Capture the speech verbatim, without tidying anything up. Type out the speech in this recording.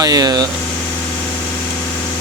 Має.